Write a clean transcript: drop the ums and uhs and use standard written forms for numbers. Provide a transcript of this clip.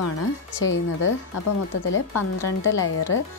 ആണ് ചെയ്യുന്നത്. അപ്പോൾ മൊത്തത്തിൽ 12 ലെയർ.